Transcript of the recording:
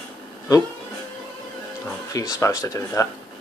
Oh, I think you're supposed to do that.